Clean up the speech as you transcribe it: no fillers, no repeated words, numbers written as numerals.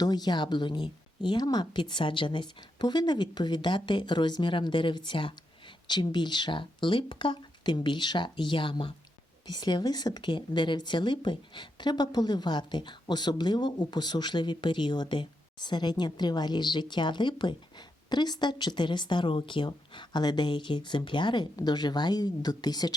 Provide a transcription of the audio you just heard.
До яблуні. Яма під саджанець повинна відповідати розмірам деревця. Чим більша липка, тим більша яма. Після висадки деревця липи треба поливати, особливо у посушливі періоди. Середня тривалість життя липи 300-400 років, але деякі екземпляри доживають до 1000.